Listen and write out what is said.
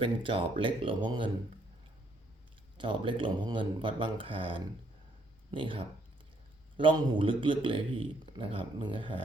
เป็นจอบเล็กหลวงพ่อเงิน จอบเล็กหลวงพ่อเงินวัดบางคลาน นี่ครับ ร่องหูลึกๆเลยพี่นะครับเนื้อหา